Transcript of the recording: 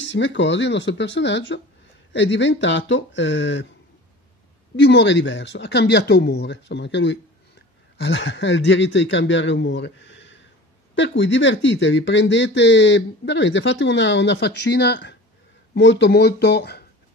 Cose il nostro personaggio è diventato di umore diverso, ha cambiato umore, insomma anche lui ha il diritto di cambiare umore. Per cui divertitevi, prendete, veramente fate una faccina molto molto.